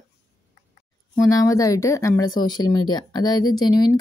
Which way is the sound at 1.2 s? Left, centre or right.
Centre.